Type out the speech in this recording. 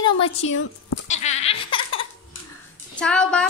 Bacino, bacino. Ciao.